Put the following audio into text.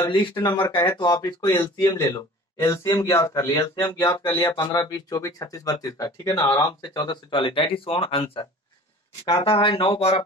Least number का है तो आप इसको एलसीएम ले लो, एलसीएम ज्ञात कर लिया, एलसीएम ज्ञात कर लिया 15 20 24 36 32 का, ठीक है ना, आराम से 14 से 44, that is one answer. कहता है 9 12।